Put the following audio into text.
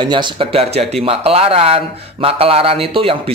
Hanya sekedar jadi makelaran. Makelaran itu yang